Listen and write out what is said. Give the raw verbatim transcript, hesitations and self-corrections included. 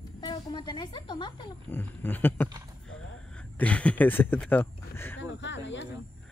Pero como tenés esto, tomátelo. Está enojada, ya sé.